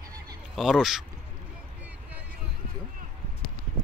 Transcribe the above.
Хорош.